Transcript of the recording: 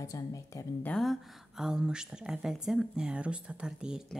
Azərbaycan məktəbində almışdır. Əvvəlcə Rus-Tatar deyirdilər.